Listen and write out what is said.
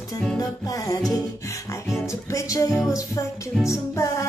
Nobody. I had to picture you as fucking somebody.